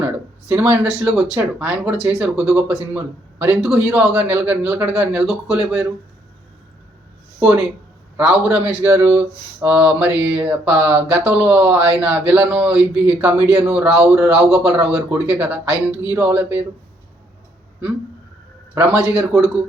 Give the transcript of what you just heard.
Cinema ఇండస్ట్రీలోకి వచ్చాడు, ఆయన కూడా చేశారు కొద్ది గొప్ప సినిమాలు. మరి ఎందుకు హీరో అవగా నిలకడగా నిలదొక్కుకోలేకపోయారు? పోనీ రావు రమేష్ గారు మరి గతంలో ఆయన విలను, కమెడియను రావు గోపాలరావు గారు కొడుకే కదా, ఆయన ఎందుకు హీరో అవ్వలేకపోయారు? బ్రహ్మాజీ గారి కొడుకు.